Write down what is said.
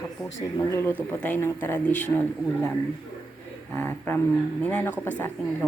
Kapuso, magluluto po tayo ng traditional ulam. From minana ko pa sa aking